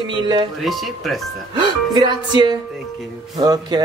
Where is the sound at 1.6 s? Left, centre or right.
Right.